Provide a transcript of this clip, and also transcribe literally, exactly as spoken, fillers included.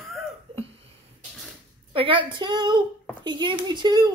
I got two. He gave me two.